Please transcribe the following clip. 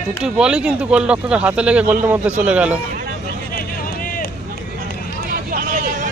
দুটি বলই কিন্তু গোলরক্ষকের হাতে লেগে গোলের মধ্যে চলে গেল।